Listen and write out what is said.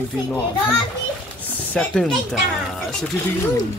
69, 70, 71.